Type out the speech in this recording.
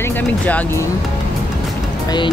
Galing kami jogging. Ayun.